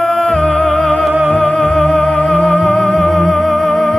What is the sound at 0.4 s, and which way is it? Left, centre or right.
Music, left.